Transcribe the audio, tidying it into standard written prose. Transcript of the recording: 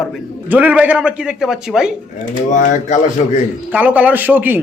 পারবেন। জলিল ভাই, এখানে আমরা কি দেখতে পাচ্ছি ভাই? ভাই, কালো শোকিং। কালো কালার শোকিং।